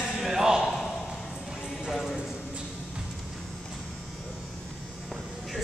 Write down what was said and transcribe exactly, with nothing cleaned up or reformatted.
You at all.